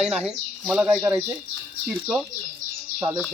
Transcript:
Line आहे. मला काय करायचे, तिरकं चालत.